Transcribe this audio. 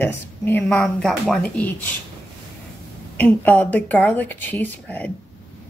This. Me and Mom got one each. The garlic cheese bread.